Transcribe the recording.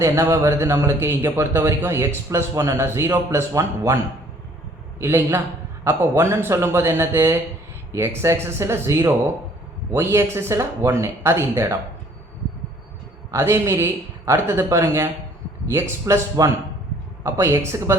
என்னவா வருது நம்மளுக்கு? இங்கே பொறுத்த வரைக்கும் எக்ஸ் ப்ளஸ் ஒன்னுனா 0 + 1 1 இல்லைங்களா? அப்போ ஒன்றுன்னு சொல்லும்போது என்னது? எக்ஸ் ஆக்சஸில் 0, ஒய் ஆக்சஸில் 1, அது இந்த இடம். அதேமாரி அடுத்தது பாருங்கள், எக்ஸ் ப்ளஸ் 1. அப்போ எக்ஸுக்கு பதிலாக.